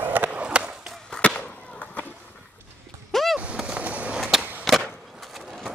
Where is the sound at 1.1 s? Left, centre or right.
Centre.